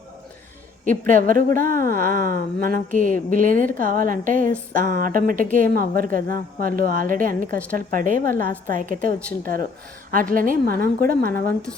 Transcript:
ఇప్పుడు ఎవరు కూడా మనకి బిలియనీర్ కావాలంటే ఆటోమేటిక్గా ఏం అవ్వరు కదా. వాళ్ళు ఆల్రెడీ అన్ని కష్టాలు పడే వాళ్ళు ఆ స్థాయికి అయితే వచ్చింటారు. అట్లనే మనం కూడా మన వంతు.